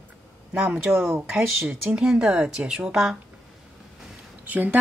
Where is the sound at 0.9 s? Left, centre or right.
Right.